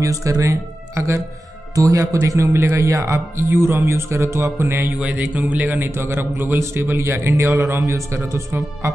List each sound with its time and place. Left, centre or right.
0.0 s a man's voice: right
5.0 s a man's voice: right